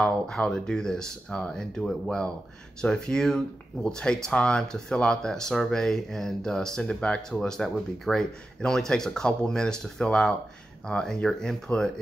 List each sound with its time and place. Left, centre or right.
0.0 s speech: centre